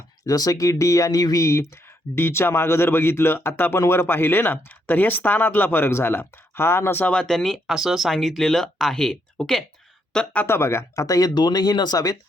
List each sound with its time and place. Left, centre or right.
0.3 s speech: left
1.2 s speech: left
1.5 s speech: left
7.0 s speech: centre
10.4 s speech: left
11.0 s speech: left